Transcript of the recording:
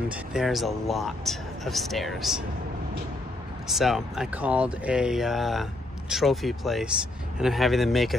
There's a lot of stairs. So I called a trophy place and I'm having them make a